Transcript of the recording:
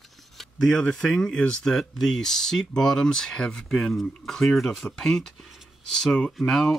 The other thing is that the seat bottoms have been cleared of the paint, so now